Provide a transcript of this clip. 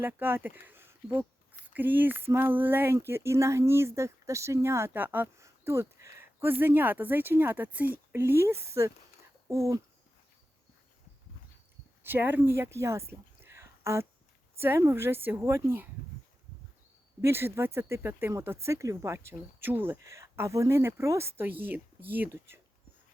Лякати, бо скрізь маленькі і на гніздах пташенята, а тут козенята, зайченята. Цей ліс у червні як ясла. А це ми вже сьогодні більше 25 мотоциклів бачили, чули. А вони не просто їдуть.